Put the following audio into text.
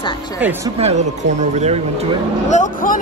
Section. Hey, Super had a little corner over there. We went to it. A little corner.